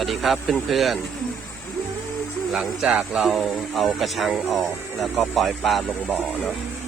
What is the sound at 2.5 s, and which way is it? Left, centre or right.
Speech, centre.